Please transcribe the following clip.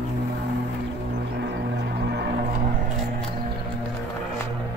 (no speech)